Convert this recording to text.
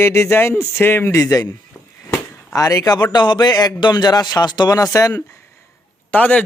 Design same design. আর এই কাপড়টা হবে একদম যারা স্বাস্থ্যবান আছেন তাদের।